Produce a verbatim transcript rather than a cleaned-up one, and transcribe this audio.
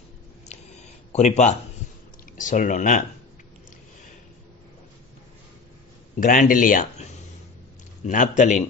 குறிப்பாக சொல்லணுன்னா கிராண்டிலியா, நாப்தலின்.